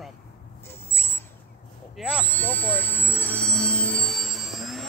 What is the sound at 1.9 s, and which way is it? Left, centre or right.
Speech, centre.